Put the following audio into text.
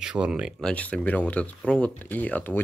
Черный. Значит, берем вот этот провод и отводим.